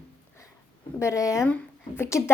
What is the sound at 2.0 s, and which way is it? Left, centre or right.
Speech, left.